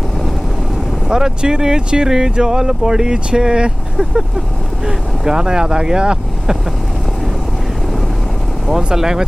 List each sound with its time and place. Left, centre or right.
1.0 s speech: centre
8.6 s speech: centre